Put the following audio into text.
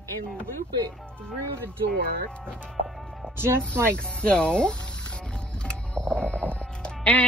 And loop it through the door, just like so.